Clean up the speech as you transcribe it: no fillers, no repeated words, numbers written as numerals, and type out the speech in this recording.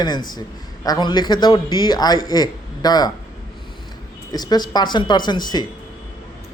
NC। এখন লিখে দাও DIA dia space %%C।